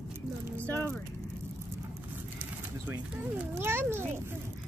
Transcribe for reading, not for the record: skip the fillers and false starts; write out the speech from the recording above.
Start over. Just waiting. Yummy.